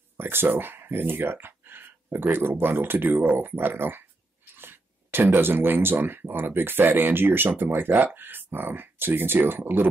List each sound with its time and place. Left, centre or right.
0.2 s speech: right